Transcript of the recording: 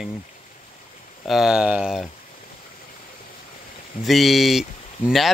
The